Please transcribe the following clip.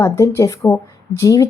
అర్థం చేసుకో. జీవితం.